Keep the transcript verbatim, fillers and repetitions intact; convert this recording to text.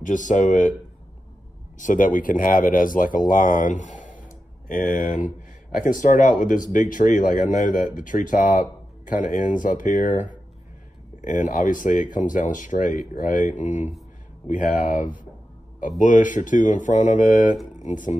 just so it, so that we can have it as like a line. And I can start out with this big tree. Like I know that the treetop kind of ends up here, and obviously it comes down straight, right? And we have a bush or two in front of it and some